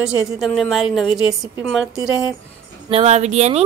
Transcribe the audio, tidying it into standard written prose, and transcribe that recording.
જેથી તમને મારી નવી રેસીપી મળતી રહે, નવા વિડીયાની.